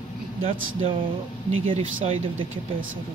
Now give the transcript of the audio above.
That's the negative side of the capacitor.